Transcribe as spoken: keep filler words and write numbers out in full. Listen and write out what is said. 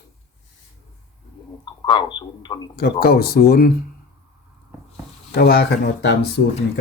หกกับเก้าศูนย์เท่านี้ กับเก้าศูนย์แต่ว่าคันเอาตามสูตรนี่